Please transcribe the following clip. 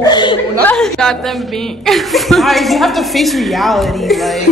Got them beat. Guys, you have to face reality. Like.